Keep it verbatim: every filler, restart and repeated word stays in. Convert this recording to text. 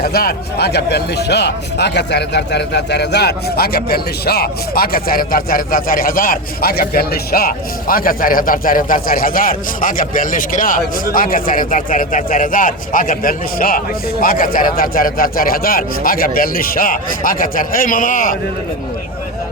হাজার আগে বিয়াল্লিশশো আগে চার হাজার চার হাজার চার হাজার আগে বিয়াল্লিশশো আগে চার হাজার চার হাজার চার হাজার আগে বিয়াল্লিশশো আগে চার হাজার চার হাজার চার হাজার আগে বিয়াল্লিশ কিরা আগে চার হাজার চার হাজার চার হাজার আগে বিয়াল্লিশশো আগে চার হাজার চার হাজার চার হাজার আগে বিয়াল্লিশশো আগে চার এই মামা।